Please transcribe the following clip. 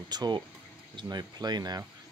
Taut, there's no play now.